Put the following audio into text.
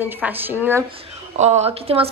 De faxina. Ó, aqui tem umas